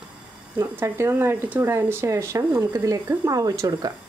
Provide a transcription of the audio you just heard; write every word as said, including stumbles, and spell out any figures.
ചട്ടി നന്നായിട്ട് ചൂടായതിന് ശേഷം നമുക്കിതിലേക്ക് മാവ് ഒഴിച്ചു കൊടുക്കാം.